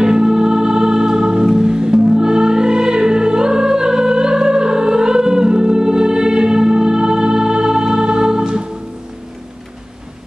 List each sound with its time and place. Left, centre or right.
0.0 s music: right